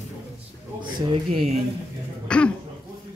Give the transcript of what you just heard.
So again.